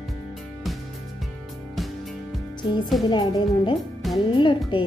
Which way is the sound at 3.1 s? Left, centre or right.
Centre.